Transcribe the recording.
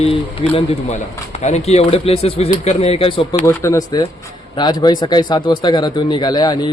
विनंती तुम्हाला, कारण की एवढे प्लेसेस व्हिजिट करणे हे काही सोपं गोष्ट नसते. राजभाई सकाळी 7 वाजता घरातून निघाले आणि.